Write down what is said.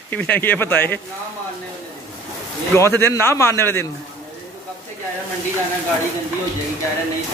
ये बताए। ना मारने वाले दिन। कौन से दिन? ना मारने वाले दिन। कब से कह रहा है मंडी जाना, गाड़ी गंदी हो जाएगी, कह रहा नहीं।